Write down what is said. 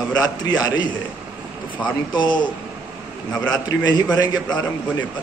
नवरात्रि आ रही है तो फॉर्म तो नवरात्रि में ही भरेंगे प्रारंभ होने पर।